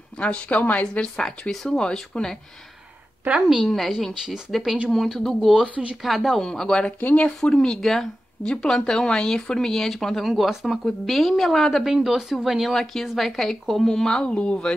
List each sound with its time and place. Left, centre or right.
0.2 s a woman's voice: centre
1.1 s speech: centre
3.3 s a woman's voice: centre
7.0 s a woman's voice: left
7.3 s a woman's voice: centre
11.8 s a woman's voice: centre
12.7 s speech: centre